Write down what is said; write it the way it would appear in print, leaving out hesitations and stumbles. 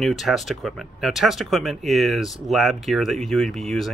New test equipment. Now, test equipment is lab gear that you would be using.